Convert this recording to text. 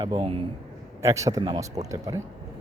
এবং একসাথে নামাজ পড়তে পারে।